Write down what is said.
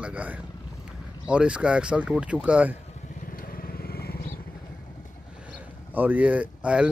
लगा है और इसका एक्सल टूट चुका है और ये आयल।